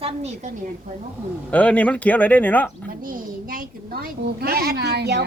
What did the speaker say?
ซ้ำนี่ตัวนี้ข่อยลกมือ เออ นี่มันเขียวเลยได้นี่เนาะ มันนี่ใหญ่ขึ้นน้อย ปลูก แค่อาทิตย์เดียว